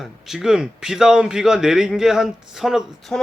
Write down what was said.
지금 비다운 비가 내린 게 한 서너